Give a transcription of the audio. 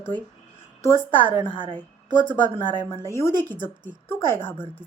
तोच तारणहार आहे, तोच बघणार आहे. म्हणला येऊ दे की जप्ती, तू काय घाबरती.